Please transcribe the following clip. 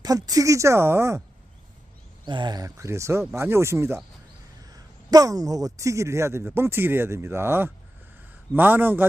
판 튀기자. 그래서 많이 오십니다. 뻥 하고 튀기를 해야 됩니다. 뻥튀기를 해야 됩니다. 10,000원.